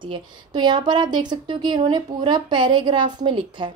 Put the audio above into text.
है। तो यहाँ पर आप देख सकते हो कि इन्होंने पूरा पैराग्राफ में लिखा है।